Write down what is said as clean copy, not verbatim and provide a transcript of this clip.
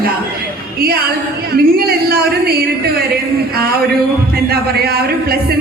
ഈ ആൾ നിങ്ങളെല്ലാവരും നേരിട്ട് വരും. ആ ഒരു, എന്താ പറയാ, ആ ഒരു പ്ലസന്റ്.